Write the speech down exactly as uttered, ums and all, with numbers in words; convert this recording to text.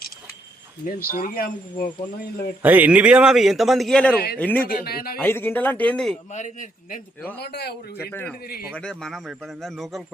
నేను తిరిగి అమ్ముకు కొన్న ఇంట్లో పెట్టు. అయ్యి, ఎన్ని బియ్యం అవి? ఎంతమందికి ఇయ్యలేరు? ఎన్ని? ఐదు క్వింటల్ అంటే ఏంది? మరి నేను నేను కొన్నంటే ఊరు ఇంటింటి తిరిగి. ఒకటే మనం ఎప్పుడైనా నూకలు.